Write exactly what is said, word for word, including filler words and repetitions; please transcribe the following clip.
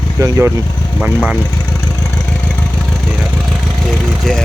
เครื่องยนต์มันๆ นี่ครับ เจ บี เจ